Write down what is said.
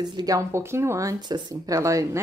Desligar um pouquinho antes, assim, pra ela, né?